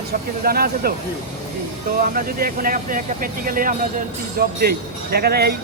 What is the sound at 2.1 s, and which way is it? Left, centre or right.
Speech, right.